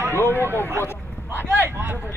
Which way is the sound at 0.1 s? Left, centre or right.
Left.